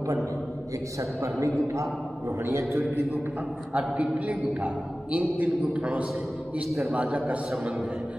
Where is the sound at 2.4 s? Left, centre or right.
Right.